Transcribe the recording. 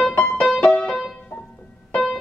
(no speech)